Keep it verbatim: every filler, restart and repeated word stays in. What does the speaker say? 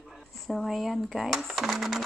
So, ayan guys, init.